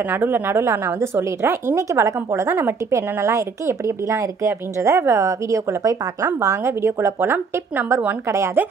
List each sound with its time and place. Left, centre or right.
0.0 s a woman's voice: right
6.2 s a woman's voice: right
8.6 s speech: right